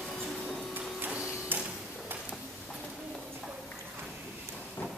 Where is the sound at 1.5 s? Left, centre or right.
Right.